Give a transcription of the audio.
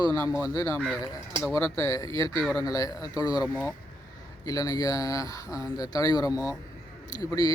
நாம் அந்த உரத்தை, இயற்கை உரங்களை, தொழு உரமோ இல்லைன்னா அந்த தழை உரமோ இப்படி.